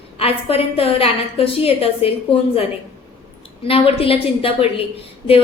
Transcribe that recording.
आजपर्यंत रानात कशी येत असेल कोण जाणे. नावडतीला चिंता पडली.